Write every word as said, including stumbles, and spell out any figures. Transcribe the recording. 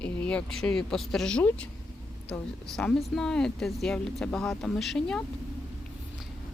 І якщо її пострижуть, то, самі знаєте, з'являться багато мишенят.